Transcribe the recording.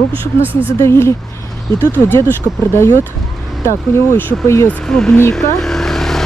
Чтобы нас не задавили. И тут вот дедушка продает. Так, у него еще появилась клубника.